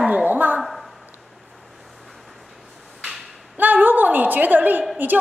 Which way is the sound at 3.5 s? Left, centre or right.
Right.